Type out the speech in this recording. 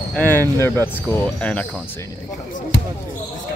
And they're about to score, and I can't see anything.